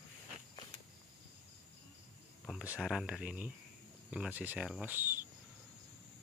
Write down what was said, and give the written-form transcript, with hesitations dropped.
Pembesaran dari ini masih saya los.